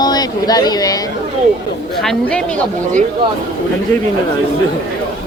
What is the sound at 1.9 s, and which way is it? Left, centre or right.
Speech, centre.